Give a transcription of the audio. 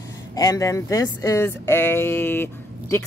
And then this is a